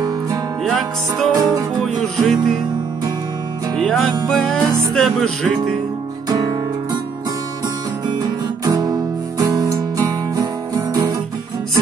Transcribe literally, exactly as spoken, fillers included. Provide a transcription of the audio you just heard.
Як з тобою жити, як без тебе жити?